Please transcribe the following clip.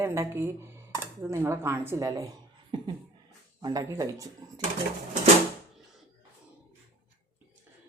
ഉണ്ടാക്കി ഇത് നിങ്ങളെ കാണിച്ചില്ല അല്ലേ? ഉണ്ടാക്കി കഴിച്ചു.